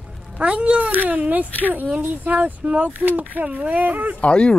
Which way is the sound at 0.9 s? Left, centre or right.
Right.